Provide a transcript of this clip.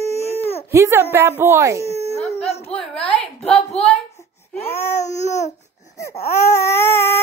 He's a bad boy. I'm a bad boy, right? Bad boy?